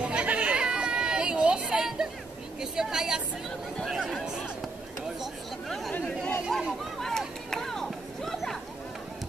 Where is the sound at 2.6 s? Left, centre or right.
Centre.